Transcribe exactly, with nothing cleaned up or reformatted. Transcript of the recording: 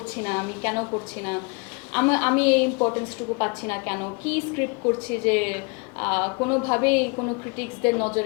করছি না, আমি কেন করছি না, আমি আমি এই ইম্পর্টেন্সটুকু পাচ্ছি না কেন, কি স্ক্রিপ্ট করছি যে কোনোভাবেই কোনো ক্রিটিক্সদের নজরে।